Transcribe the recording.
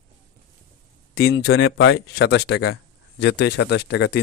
তিনজনে পায় 27 টাকা। যেহেতু এই 27 টাকা তিন।